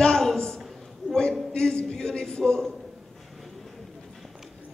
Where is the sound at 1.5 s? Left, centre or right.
Left.